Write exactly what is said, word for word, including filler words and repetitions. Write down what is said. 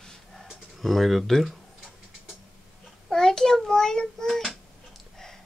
Мойдодыр.